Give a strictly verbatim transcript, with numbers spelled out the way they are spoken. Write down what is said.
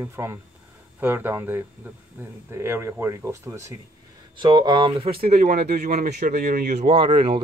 From further down the, the, the area where it goes to the city. So um, the first thing that you wanna do is you wanna make sure that you don't use water and all the